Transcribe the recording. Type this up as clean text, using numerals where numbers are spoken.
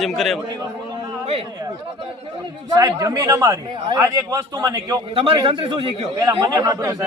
જેમ કરે એમ. સાહેબ, જમીન અમારી. આજે એક વસ્તુ મને કયો. તમારી જંત્રી શું છે કયો? પેલા મને સાંભળો સાહેબ.